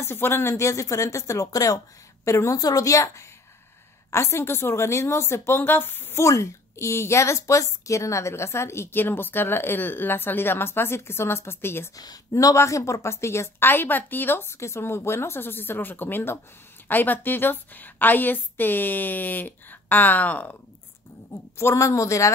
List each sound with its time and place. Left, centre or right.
0.0 s a woman's voice: left
6.2 s a woman's voice: left
12.0 s a woman's voice: left; by 20.5 s centre
21.5 s a woman's voice: left